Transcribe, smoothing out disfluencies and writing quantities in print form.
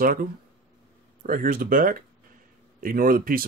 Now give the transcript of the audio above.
Right, here's the back. Ignore the piece of